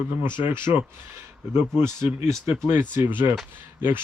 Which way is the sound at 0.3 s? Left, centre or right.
Right.